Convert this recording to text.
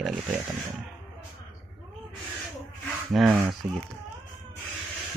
Gitu ya teman-teman. Nah, segitu.